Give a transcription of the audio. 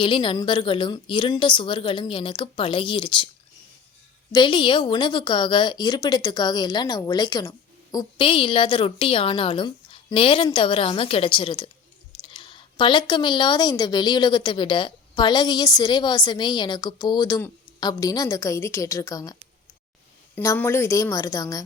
எலி நண்பர்களும் இருண்ட சுவர்களும் எனக்கு பழகிருச்சு. வெளியே உணவுக்காக இருப்பிடத்துக்காக எல்லாம் நான் உழைக்கணும். உப்பே இல்லாத ரொட்டி ஆனாலும் நேரம் தவறாமல் கிடைச்சிருது. பழக்கமில்லாத இந்த வெளியுலகத்தை விட பழகிய சிறைவாசமே எனக்கு போதும் அப்படின்னு அந்த கைதி கேட்டிருக்காங்க. நம்மளும் இதே மாதிரிதாங்க.